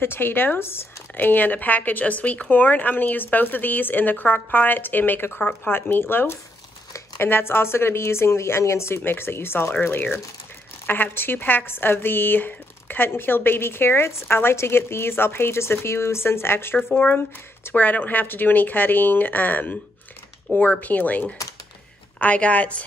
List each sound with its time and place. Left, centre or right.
0.0 s speech: left
1.1 s speech: left
5.7 s a woman's voice: left
10.9 s a woman's voice: left
14.3 s a woman's voice: left
16.7 s a woman's voice: left
22.2 s a woman's voice: left